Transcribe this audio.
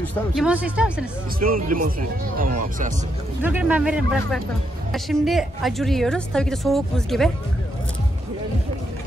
Limon suyu ister misiniz? İstiyor musun limon suyu? Tamam abi, sen sık. Dur gülüm, ben veririm, bırak bırak bana. Şimdi acur yiyoruz. Tabii ki de soğuk, buz gibi.